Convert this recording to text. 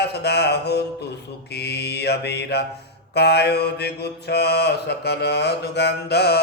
सदा होन्तु सुखी अबेरा। कायो जिगुच्छ सकल दुगंध।